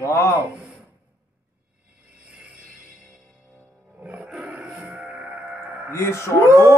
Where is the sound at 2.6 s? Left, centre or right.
Centre.